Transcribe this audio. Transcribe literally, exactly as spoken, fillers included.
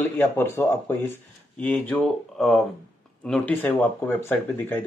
या परसों आपको इस ये जो नोटिस है वो आपको वेबसाइट पे दिखाई।